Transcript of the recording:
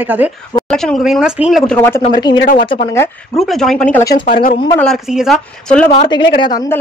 கிடைக்காது. கலெக்ஷன் உங்களுக்கு வேணும்னா ஸ்க்ரீன்ல கொடுத்துருக்க வாட்ஸ்அப் நம்பருக்கு இமீடியட்டா வாட்ஸ்அப் பண்ணுங்க. குரூப்ல ஜாயின் பண்ணி கலெக்ஷன்ஸ் பாருங்க. ரொம்ப நல்லா இருக்கு. சீரியஸா சொல்ல வார்த்தைகளே கிடையாது. அந்த.